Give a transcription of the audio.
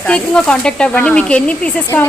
ప్రత్యేకంగా కాంటాక్ట్ అవ్వండి. మీకు ఎన్ని పీసెస్.